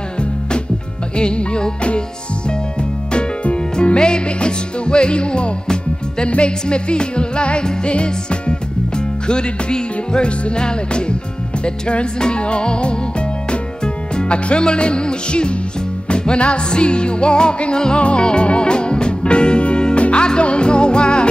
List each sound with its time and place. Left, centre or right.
1.1 s music: left
14.1 s music: left